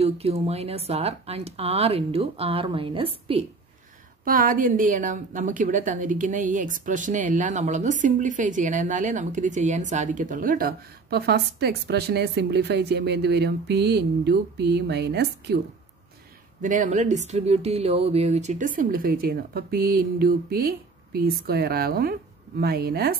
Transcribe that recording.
Q minus R and R into R minus P. അപ്പോൾ ആദ്യം എന്ത് ചെയ്യണം? നമുക്കിവിടെ തന്നിരിക്കുന്ന ഈ എക്സ്പ്രഷനെ എല്ലാം നമ്മളൊന്ന് സിംപ്ലിഫൈ ചെയ്യണം, എന്നാലേ നമുക്കിത് ചെയ്യാൻ സാധിക്കത്തുള്ളൂ കേട്ടോ. അപ്പോൾ ഫസ്റ്റ് എക്സ്പ്രഷനെ സിംപ്ലിഫൈ ചെയ്യുമ്പോൾ എന്ത് വരും? P into P minus Q. ഇതിനെ നമ്മൾ ഡിസ്ട്രിബ്യൂട്ടീവ് ലോ ഉപയോഗിച്ചിട്ട് സിംപ്ലിഫൈ ചെയ്യുന്നു. അപ്പോൾ P into P P square ആകും, മൈനസ്.